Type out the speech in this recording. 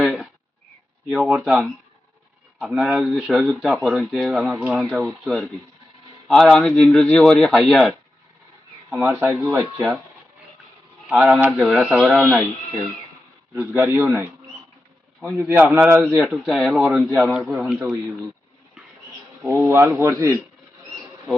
ইয়ে করতাম, আপনারা যদি সহযোগিতা করেন তে আমার ঘরখানটা উঠতো আর কি। আর আমি দিন রুজি করি খাইয়ার, আমার চাইরগু বাচ্চা, আর আমার দেওরা সাওরাও নাই, কেউ রোজগারিও নাই। এখন যদি আপনারা যদি একটু হেল্প করেন তে আমার ঘরখানটা অই যাইব। ও ওয়াল পড়ছিল।